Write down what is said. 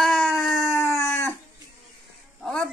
Oba.